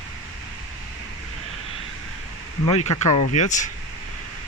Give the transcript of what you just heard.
No i kakaowiec.